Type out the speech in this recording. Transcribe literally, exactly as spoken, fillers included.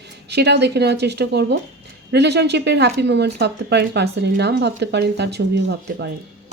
সেটাও দেখে নেওয়ার চেষ্টা করব। রিলেশনশিপের হ্যাপি মোমেন্টস ভাবতে পারেন, পার্সনের নাম ভাবতে পারেন, তার ছবিও ভাবতে পারেন।